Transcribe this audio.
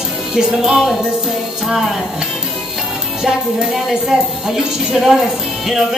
Kissed them all at the same time. Jackie Hernandez said, "Are you chicharrones?" In a